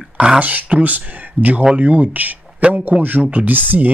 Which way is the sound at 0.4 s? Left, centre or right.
Right.